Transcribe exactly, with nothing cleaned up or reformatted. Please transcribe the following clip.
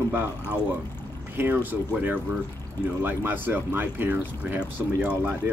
About our parents or whatever, you know, like myself, my parents, perhaps some of y'all out there.